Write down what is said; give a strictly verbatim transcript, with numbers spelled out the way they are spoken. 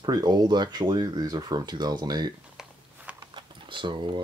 Pretty old actually. These are from two thousand eight. So.